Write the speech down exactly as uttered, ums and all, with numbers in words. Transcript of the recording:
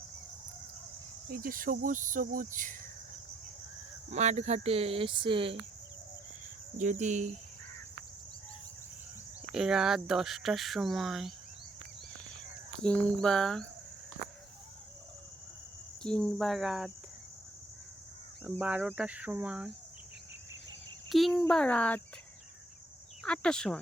এই যে সবুজ সবুজ মাঠঘাটে এসে যদি রাত দশটার সময় কিংবা কিংবা রাত বারোটার সময় কিংবা রাত আটটার সময়।